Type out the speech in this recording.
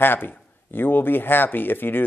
Happy. You will be happy if you do